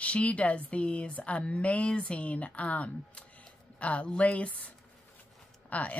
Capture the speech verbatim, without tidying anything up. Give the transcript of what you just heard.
She does these amazing um, uh, lace uh,